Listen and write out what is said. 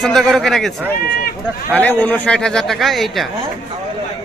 সুন্দর করে কেনা গেছে। তাহলে 59,000 টাকা এইটা।